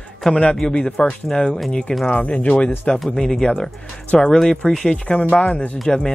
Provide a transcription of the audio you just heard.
Coming up, you'll be the first to know, and you can enjoy this stuff with me together. So I really appreciate you coming by, and this is Jevman